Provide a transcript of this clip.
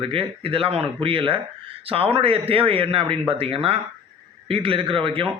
இருக்குது. இதெல்லாம் அவனுக்கு புரியலை. ஸோ அவனுடைய தேவை என்ன அப்படின்னு பார்த்தீங்கன்னா, வீட்டில் இருக்கிற வரைக்கும்.